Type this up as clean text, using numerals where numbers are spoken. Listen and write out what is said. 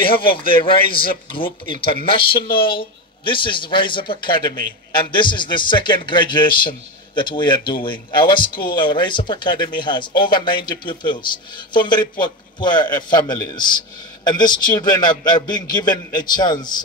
Behalf of the Rise Up Group International, this is Rise Up Academy, and this is the second graduation that we are doing. Our school, our Rise Up Academy, has over 90 pupils from very poor, poor families. And these children are being given a chance.